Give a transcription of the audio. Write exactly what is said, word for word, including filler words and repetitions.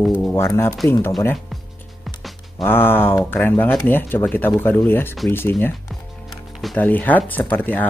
Warna pink teman-teman ya. Wow, keren banget nih ya. Coba kita buka dulu ya squishy-nya. Kita lihat seperti apa.